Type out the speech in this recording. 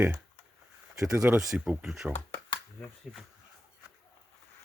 Чи ти зараз всі повключав? Я всі.